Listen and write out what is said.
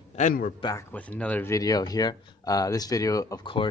And we're back with another video here. This video, of course,